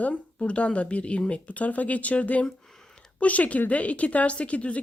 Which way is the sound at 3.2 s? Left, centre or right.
Left.